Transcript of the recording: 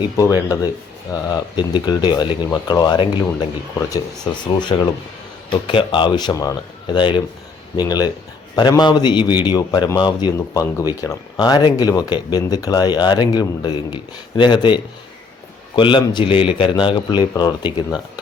ഇപ്പോൾ വേണ്ടത് ബന്ധുക്കളുടെയോ അല്ലെങ്കിൽ മക്കളോ ആരെങ്കിലും ഉണ്ടെങ്കിൽ കുറച്ച് ശുശ്രൂഷകളും ഒക്കെ ആവശ്യമാണ്. ഏതായാലും നിങ്ങൾ പരമാവധി ഈ വീഡിയോ പരമാവധി ഒന്ന് പങ്കുവയ്ക്കണം. ആരെങ്കിലുമൊക്കെ ബന്ധുക്കളായി ആരെങ്കിലും ഉണ്ടെങ്കിൽ ഇദ്ദേഹത്തെ കൊല്ലം ജില്ലയിൽ കരുനാഗപ്പള്ളിയിൽ പ്രവർത്തിക്കുന്ന